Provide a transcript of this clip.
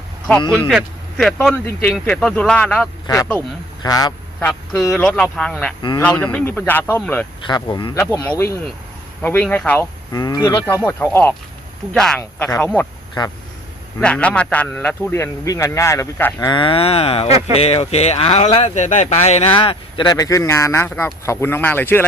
ขอบคุณเสียต้นจริงๆ เสียต้นสุราษฎร์แล้วเสียตุ่ม ครับ ครับ คือรถเราพังเนี่ยเราจะไม่มีปัญญาซ่อมเลย ครับผม แล้วผมมาวิ่งให้เขาคือรถเขาหมดเขาออกทุกอย่างกับเขาหมด ครับ เนี่ยแล้วมาจันทร์แล้วทุเรียนวิ่งกันง่ายแล้วพี่ไก่ โอเคโอเคเอาละจะได้ไปนะ จะได้ไปขึ้นงานนะก็ขอบคุณมากๆเลยชื่ออะไร